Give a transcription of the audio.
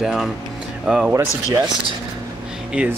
Down. What I suggest is